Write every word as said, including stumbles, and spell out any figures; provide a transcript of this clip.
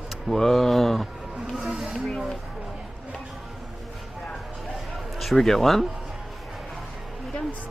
Whoa. These are really cool. Should we get one? We don't.